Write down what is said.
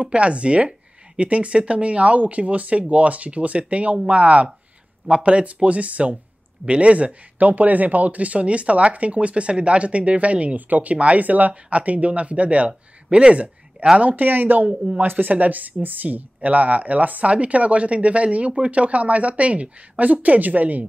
Prazer e tem que ser também algo que você goste, que você tenha uma predisposição, beleza? Então, por exemplo, a nutricionista lá que tem como especialidade atender velhinhos, que é o que mais ela atendeu na vida dela. Beleza? Ela não tem ainda uma especialidade em si. Ela sabe que ela gosta de atender velhinho porque é o que ela mais atende. Mas o que de velhinho?